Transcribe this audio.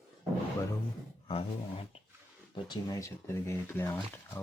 બરાબર? હારો 8, 25માંથી 17 ગયા એટલે 8.